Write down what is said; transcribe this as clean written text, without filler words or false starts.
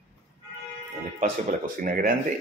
El espacio para la cocina grande.